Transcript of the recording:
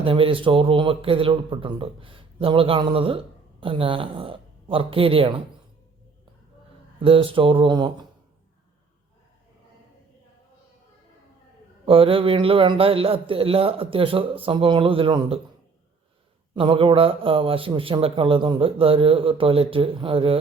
അതേമാതിരി സ്റ്റോർ റൂമൊക്കെ ഇതിൽ ഉൾപ്പെട്ടിട്ടുണ്ട്. ഇത് നമ്മൾ കാണുന്നത് പിന്നെ വർക്ക് ഏരിയയാണ്. ഇത് സ്റ്റോർ റൂം. ഒരു വീട്ടിൽ വേണ്ട എല്ലാ അത്യാവശ്യ സംഭവങ്ങളും ഇതിലുണ്ട്. നമുക്കിവിടെ വാഷിംഗ് മെഷീൻ വെക്കാനുള്ളതുണ്ട്. ഇതൊരു ടോയ്ലറ്റ്, ഒരു.